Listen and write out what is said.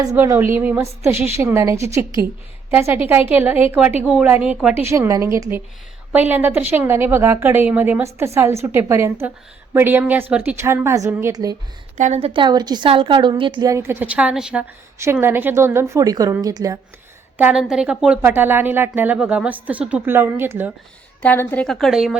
आज बनवली मी मस्त अशी शेंगदाण्याची चिक्की. त्यासाठी काय केलं, एक वाटी गूळ आणि एक वाटी शेंगदाणे घेतले. पहिल्यांदा तर शेंगदाणे बघा कढईमध्ये मस्त साल सुटेपर्यंत मीडियम गॅसवरती छान भाजून घेतले. त्यानंतर त्यावरची साल काढून घेतली आणि त्याच्या छान अशा शेंगदाण्याच्या दोन दोन फोडी करून घेतल्या. त्यानंतर एका पोळपाटाला आणि लाटण्याला बघा मस्त असं तूप लावून घेतलं. त्यानंतर एका कढईमध्ये.